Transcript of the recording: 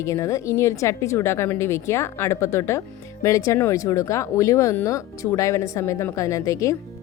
ഇനി ഒരു ചട്ടി ചൂടാക്കാൻ വേണ്ടി വെക്കുക. അടുപ്പത്തോട്ട് വെളിച്ചെണ്ണ ഒഴിച്ചു കൊടുക്കുക. ഉലുവ ഒന്ന് ചൂടായി വരുന്ന സമയത്ത് നമുക്കതിനകത്തേക്ക്